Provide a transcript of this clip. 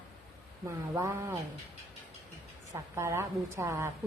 มาไหว้ สักการะบูชา